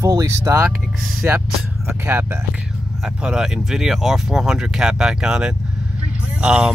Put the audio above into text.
Fully stock except a catback. I put a Invidia R400 catback on it.